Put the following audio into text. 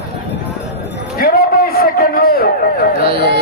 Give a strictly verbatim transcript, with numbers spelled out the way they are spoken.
ఇరవై సెకండ్లు.